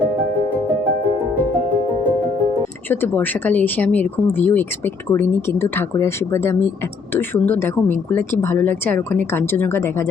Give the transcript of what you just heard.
সত্যি বর্ষাকালে এসে আমি এরকম ভিউ এক্সপেক্ট করিনি, কিন্তু ঠাকুরের আশীর্বাদে আমি এত সুন্দর, দেখো মেঘগুলো কি ভালো লাগছে, আর ওখানে কাঞ্চনজঙ্ঘা দেখা।